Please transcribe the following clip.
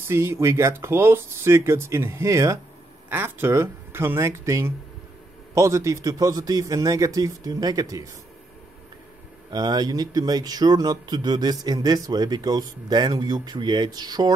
See, we got closed circuits in here after connecting positive to positive and negative to negative. You need to make sure not to do this in this way, because then you create short.